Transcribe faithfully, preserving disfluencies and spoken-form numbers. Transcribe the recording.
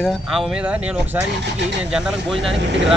ఆమె మీద నేను ఒకసారి ఇంటికి, నేను జనరల్గా భోజనానికి ఇంటికి రా.